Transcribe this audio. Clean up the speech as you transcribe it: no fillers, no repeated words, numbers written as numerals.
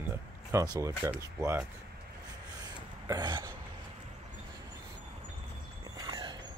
The console I've got is black.